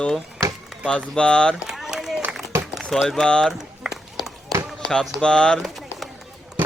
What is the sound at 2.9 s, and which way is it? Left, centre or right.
Speech, centre.